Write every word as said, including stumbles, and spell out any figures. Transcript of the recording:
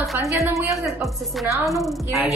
Los fans ya andan muy obses- obsesionados, ¿no? Quieren